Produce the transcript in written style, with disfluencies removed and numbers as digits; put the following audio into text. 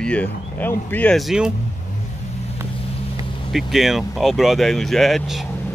Pier. É um pierzinho pequeno. Olha o brother aí no jet.